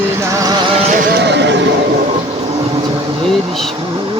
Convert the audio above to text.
না। বিজয়ের সুর।